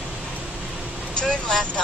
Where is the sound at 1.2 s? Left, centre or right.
Centre.